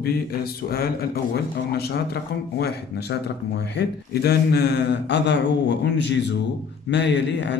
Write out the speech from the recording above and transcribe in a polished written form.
بالسؤال الأول أو النشاط رقم 1. نشاط رقم 1. إذا أضع وأنجز ما يلي على.